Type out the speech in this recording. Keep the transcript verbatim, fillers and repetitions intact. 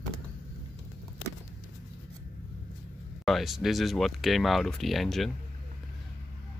Guys, this is what came out of the engine.